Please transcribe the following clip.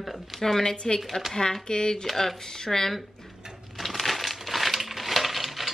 So I'm gonna take a package of shrimp.